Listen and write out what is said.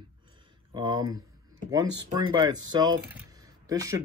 One spring by itself, this should